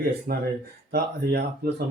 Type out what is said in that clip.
असणार आहे. तर या आपलं.